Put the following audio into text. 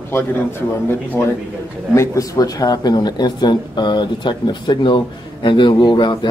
Plug it into our midpoint, make the switch happen on an instant detecting of signal, and then we'll route that.